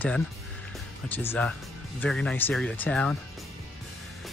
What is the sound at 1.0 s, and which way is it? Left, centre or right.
Speech, centre.